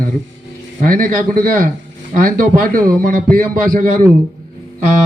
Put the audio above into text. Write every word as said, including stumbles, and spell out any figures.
ఆయనే కాకుండా ఆయనతో పాటు మన పిఎం భాష గారు. ఆ,